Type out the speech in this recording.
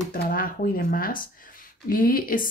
trabajo y demás. Y es